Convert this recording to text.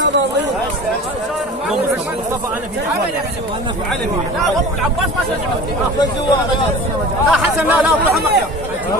مصطفى أنا في لا والله العباس ما لا حسن، لا لا أبو محمد.